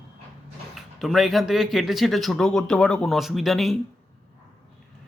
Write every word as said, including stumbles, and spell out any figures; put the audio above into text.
তোমরা এখান থেকে কেটে ছেটে ছোটও করতে পারো, কোনো অসুবিধা নেই।